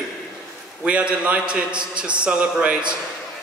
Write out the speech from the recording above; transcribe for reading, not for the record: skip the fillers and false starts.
We are delighted to celebrate.